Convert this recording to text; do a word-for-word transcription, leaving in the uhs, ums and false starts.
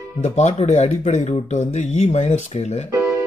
இந்த பாட்டுடைய அடிப்படை ரூட் வந்து இ மைனர் ஸ்கேலு.